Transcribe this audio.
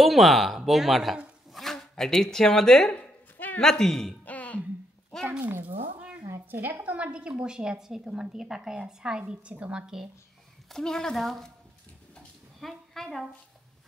বৌমা, বৌমাটা। আর এটা হচ্ছে আমাদের নাতি। আমি নেব। আচ্ছা দেখো তোমার দিকে বসে আছে, তোমার দিকে তাকায় আছে, হাই দিচ্ছে তোমাকে। তুমি হ্যালো দাও, হ্যাঁ হাই দাও।